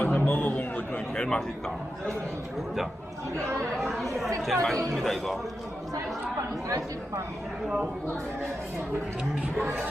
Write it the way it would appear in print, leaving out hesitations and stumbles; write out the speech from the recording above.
먹어본 것 중에 제일 맛있다. 진짜. 제일 맛있습니다, 이거. 쌀식빵, 쌀식빵.